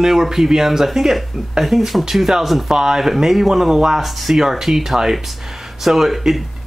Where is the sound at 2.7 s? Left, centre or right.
Centre.